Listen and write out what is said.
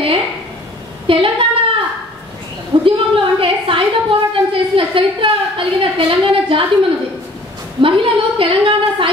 తెలంగాణ ఉద్యమంలో అంటే సాయుధ పోరాటం చేసిన చరిత్ర కలిగిన తెలంగాణ జాతి మనది. మహిళలు తెలంగాణ సాయుధ